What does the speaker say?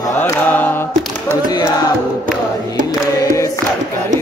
ଘର ଖୋଜି ଆଉ କହିଲେ ସରକାରୀ।